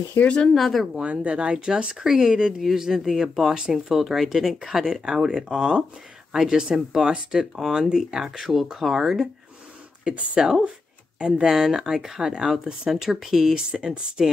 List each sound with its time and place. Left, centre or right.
0.2 s speech: left
0.6 s speech: centre
0.9 s speech: right; by 13.6 s centre
13.7 s speech: centre